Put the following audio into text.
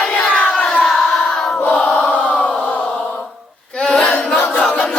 긍정적인.